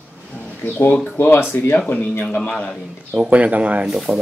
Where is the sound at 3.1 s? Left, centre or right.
Right.